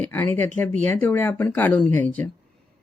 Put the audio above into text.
आणि त्यातल्या बिया तेवढ्या आपण काढून घ्यायच्या.